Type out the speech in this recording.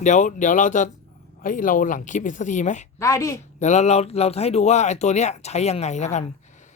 เดี๋ยวเราจะเฮ้ยเราหลังคลิปอีกสักทีไหม ได้ดิ เดี๋ยวเราให้ดูว่าไอ้ตัวเนี้ยใช้ยังไงแล้วกัน